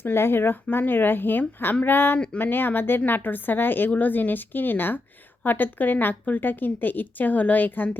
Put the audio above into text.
বিসমিল্লাহির রহমানির রহিম। আমরা মানে আমাদের নাটোর ছাড়া এগুলো জিনিস কিনি না। হঠাৎ করে নাকফুলটা কিনতে ইচ্ছে হলো এখান।